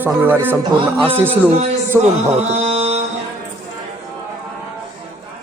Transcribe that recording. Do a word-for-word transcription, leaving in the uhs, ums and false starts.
స్వామివారి సంపూర్ణ ఆశీస్సులు. శుభం భవతు.